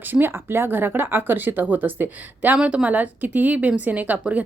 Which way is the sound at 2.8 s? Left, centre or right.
Right.